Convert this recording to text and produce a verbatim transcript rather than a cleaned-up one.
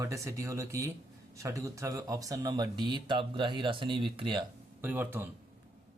ঘটে সেটি হলো কি? সঠিক উত্তর হবে option number D, তাপগ্রাহী রাসায়নিক বিক্রিয়া পরিবর্তন।